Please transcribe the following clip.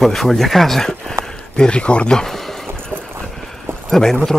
Po' di foglie a casa per ricordo. Vabbè, non ho trovato.